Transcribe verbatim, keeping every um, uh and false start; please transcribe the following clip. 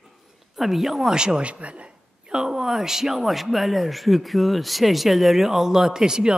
Tabi yavaş yavaş böyle. Yavaş yavaş böyle rükû, secdeleri, Allah tesbih.